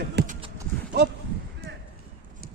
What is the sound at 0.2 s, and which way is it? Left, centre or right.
Clip-clop, right.